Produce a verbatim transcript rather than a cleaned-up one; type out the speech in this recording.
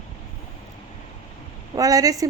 വളരെ.